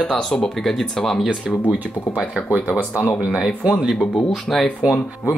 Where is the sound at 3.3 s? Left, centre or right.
Centre.